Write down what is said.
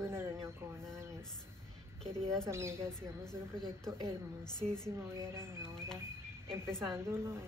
Una reunión con una de mis queridas amigas y vamos a hacer un proyecto hermosísimo, vieran ahora empezándolo.